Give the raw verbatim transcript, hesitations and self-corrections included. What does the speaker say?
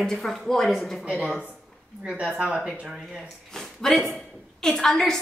A different, well, it is a different It world. Is. That's how I picture it, yes. But it's it's under.